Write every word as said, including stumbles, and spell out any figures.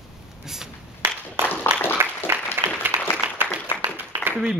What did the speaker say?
Three.